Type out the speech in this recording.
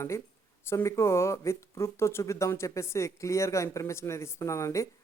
So మీకు with ప్రూఫ్తో చూపిద్దామని చెప్పేసి క్లియర్గా ఇన్ఫర్మేషన్ అనేది ఇస్తున్నానండి.